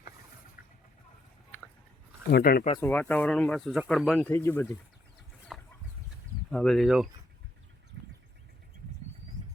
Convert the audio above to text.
અટાણે પાછું વાતાવરણ પાછું જકડ બંધ થઈ ગયું બધી. આ બધી જો.